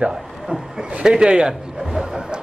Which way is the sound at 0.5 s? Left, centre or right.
Right.